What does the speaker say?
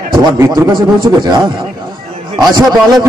তোমার মৃত্যুর কাছে পৌঁছে গেছে? হ্যাঁ? আচ্ছা বালক।